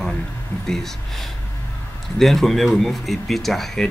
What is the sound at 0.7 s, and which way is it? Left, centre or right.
Speech, centre.